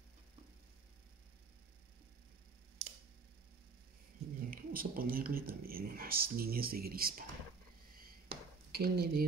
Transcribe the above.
Vamos a ponerle también unas líneas de gris para que le dé.